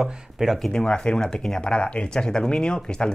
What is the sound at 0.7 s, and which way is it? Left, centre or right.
Speech, centre.